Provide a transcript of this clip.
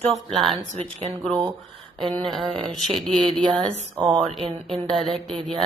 Of plants which can grow in shady areas or in indirect areas.